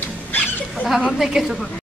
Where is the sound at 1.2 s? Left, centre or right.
Centre.